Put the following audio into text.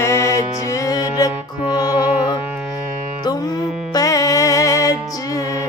रखो, तुम पैज।